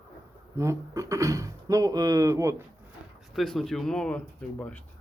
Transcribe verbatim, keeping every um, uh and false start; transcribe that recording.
Ну, ну е, от, стиснуті умови, як бачите.